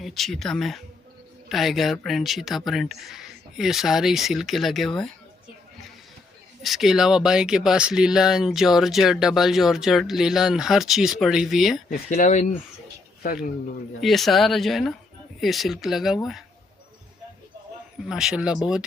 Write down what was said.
चीता में tiger print, चीता प्रिंट, ये सारे ही सिल्क के लगे हुए हैं। इसके अलावा भाई के पास linen, georgette, double georgette, linen हर चीज़ पड़ी हुई है। इसके अलावा इन ये सारा जो है ना, ये सिल्क लगा हुआ है, माशाल्लाह बहुत।